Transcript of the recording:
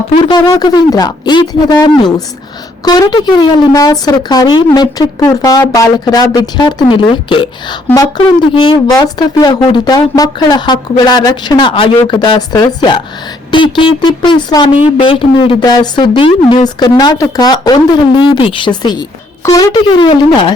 ಅಪೂರ್ವ ರಾಘವೇಂದ್ರ. ಈ ದಿನದ ನ್ಯೂಸ್. ಕೊರಟಗೆರೆಯಲ್ಲಿನ ಸರ್ಕಾರಿ ಮೆಟ್ರಿಕ್ ಪೂರ್ವ ಬಾಲಕರ ವಿದ್ಯಾರ್ಥಿ ನಿಲಯಕ್ಕೆ ಮಕ್ಕಳೊಂದಿಗೆ ವಾಸ್ತವ್ಯ ಹೂಡಿದ ಮಕ್ಕಳ ಹಕ್ಕುಗಳ ರಕ್ಷಣಾ ಆಯೋಗದ ಸದಸ್ಯ ಟಿಕೆ ತಿಪ್ಪೇಸ್ವಾಮಿ ಭೇಟಿ ನೀಡಿದ ಸುದ್ದಿ ನ್ಯೂಸ್ ಕರ್ನಾಟಕ ಒಂದರಲ್ಲಿ ವೀಕ್ಷಿಸಿ. ಕೊರಟಗೆರೆಯಲ್ಲಿನ